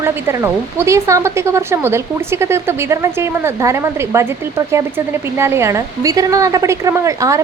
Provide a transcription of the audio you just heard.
വിതരണവും പുതിയ സാമ്പത്തിക വർഷം മുതൽ കുടിശ്ശിക തീർത്ത് വിതരണം ചെയ്യുമെന്ന് ധനമന്ത്രി ബജറ്റിൽ പ്രഖ്യാപിച്ചതിന് പിന്നാലെയാണ് വിതരണ നടപടിക്രമങ്ങൾ.